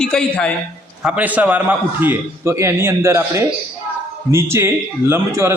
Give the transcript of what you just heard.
કઈ થાય? આપણે સવારમાં ઉઠીએ તો એની અંદર આપણે નીચે લંબચોરસ.